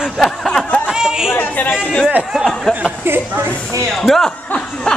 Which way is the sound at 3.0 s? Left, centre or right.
Right.